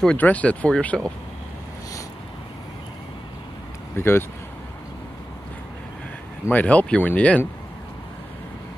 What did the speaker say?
To address that for yourself. Because it might help you in the end.